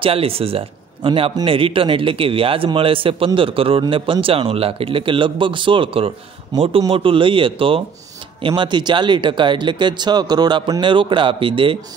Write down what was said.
40,000 અને આપણને રિટર્ન એટલે કે વ્યાજ મળે છે 15 કરોડ ને 95 લાખ, એટલે કે લગભગ 16 કરોડ. મોટું મોટું લઈએ તો એમાંથી 40% એટલે કે 6 કરોડ આપણને રોકડા આપી દે.